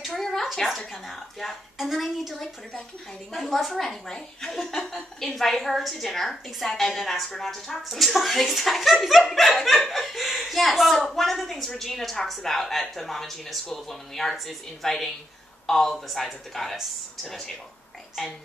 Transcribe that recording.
Victoria Rochester come out. Yeah. And then I need to like put her back in hiding and love her anyway. Invite her to dinner. Exactly. And then ask her not to talk sometimes. Exactly. Yeah. Well, one of the things Regina talks about at the Mama Gena School of Womanly Arts is inviting all the sides of the goddess to the table. Right. And